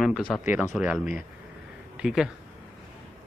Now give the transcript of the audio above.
के साथ 1300 रियाल में है, ठीक है।